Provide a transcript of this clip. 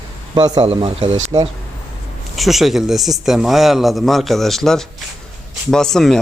Basalım arkadaşlar. Şu şekilde sistemi ayarladım arkadaşlar. Basım.